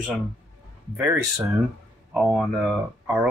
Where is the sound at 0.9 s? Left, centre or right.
Centre.